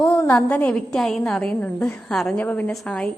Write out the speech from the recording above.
നന്ദൻ എവിക്റ്റായി എന്ന് അറിയുന്നുണ്ട്. അറിഞ്ഞപ്പോൾ പിന്നെ സായി